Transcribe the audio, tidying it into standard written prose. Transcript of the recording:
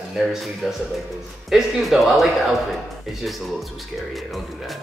I've never seen you dress up like this. It's cute though. I like the outfit. It's just a little too scary. Yeah, don't do that.